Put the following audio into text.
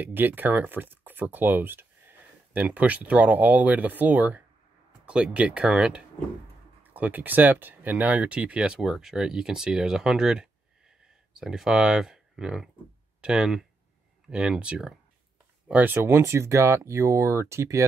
Get current for closed. Then push the throttle all the way to the floor, click get current, click accept, and now your TPS works, right? You can see there's 100, 75, 10, and 0. All right, so once you've got your TPS